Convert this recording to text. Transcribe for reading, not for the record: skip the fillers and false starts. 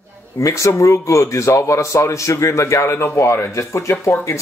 Mix them real good. Dissolve all the salt and sugar in the gallon of water. And just put your pork in.